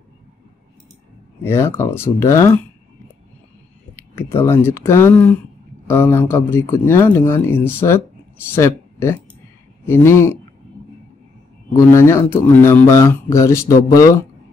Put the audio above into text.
Ya, kalau sudah, kita lanjutkan langkah berikutnya dengan insert shape ya. Ini gunanya untuk menambah garis double.